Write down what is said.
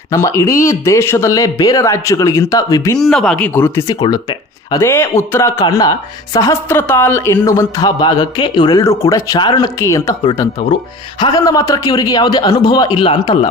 ನಮ್ಮ ಇಡೀ ದೇಶದಲ್ಲೇ ಬೇರೆ ರಾಜ್ಯಗಳಿಗಿಂತ ವಿಭಿನ್ನವಾಗಿ ಗುರುತಿಸಿಕೊಳ್ಳುತ್ತೆ. ಅದೇ ಉತ್ತರಾಖಂಡ್ನ ಸಹಸ್ರತಾಲ್ ಎನ್ನುವಂತಹ ಭಾಗಕ್ಕೆ ಇವರೆಲ್ಲರೂ ಕೂಡ ಚಾರಣಕ್ಕೆ ಅಂತ ಹೊರಟಂತವರು. ಹಾಗಂದ ಮಾತ್ರಕ್ಕೆ ಇವರಿಗೆ ಯಾವುದೇ ಅನುಭವ ಇಲ್ಲ ಅಂತಲ್ಲ.